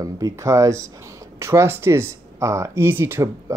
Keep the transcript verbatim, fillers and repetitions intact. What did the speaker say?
Because trust is uh, easy to